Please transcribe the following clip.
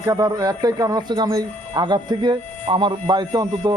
কাটার একটাই কারণ হচ্ছে যে আমি এই আগার থেকে আমার বাড়িতে অন্তত।